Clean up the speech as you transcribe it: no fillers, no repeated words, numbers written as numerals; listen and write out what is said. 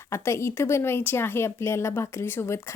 आता इथं बनवायची आहे आपल्याला भाकरीसोबत.